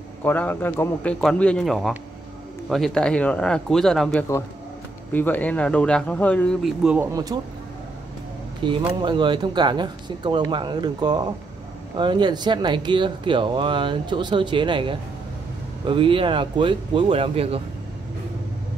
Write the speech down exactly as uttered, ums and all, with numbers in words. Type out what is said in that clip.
Có đang, đang có một cái quán bia nhỏ nhỏ. Và hiện tại thì nó đã là cuối giờ làm việc rồi, vì vậy nên là đồ đạc nó hơi bị bừa bộn một chút, thì mong mọi người thông cảm nhé. Xin cộng đồng mạng đừng có uh, nhận xét này kia kiểu uh, chỗ sơ chế này kìa, bởi vì là cuối cuối buổi làm việc rồi.